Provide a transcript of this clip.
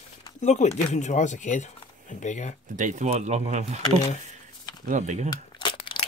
Look a bit different to I was a kid. And bigger. The dates were longer. Yeah. They're not bigger.